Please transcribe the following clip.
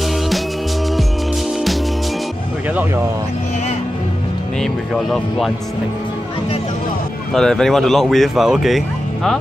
You can lock your name with your loved ones. Not that I have anyone to lock with, but okay. Huh?